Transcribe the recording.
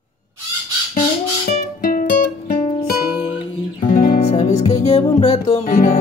Sí, sabes que llevo un rato mirando.